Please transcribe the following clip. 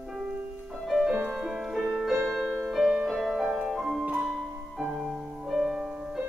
(no speech)